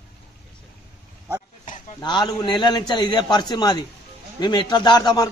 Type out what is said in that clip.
4 నెలల నుంచి ఇదే పరిస్థితి మాది. మేము ఎట్లా దాటుతాం?